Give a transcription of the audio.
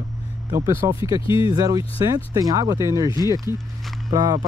Então o pessoal fica aqui 0800, tem água, tem energia aqui pra